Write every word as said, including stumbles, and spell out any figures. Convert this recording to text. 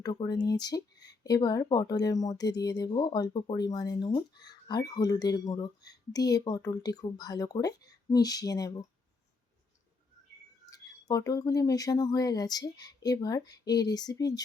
করে নিয়েছি। এবার পটলের মধ্যে দিয়ে দেব অল্প পরিমাণে নুন আর হলুদের গুঁড়ো। দিয়ে পটলটি খুব ভালো করে মিশিয়ে নেব। পটলগুলি মেশানো হয়ে গেছে। এবার এই রেসিপির।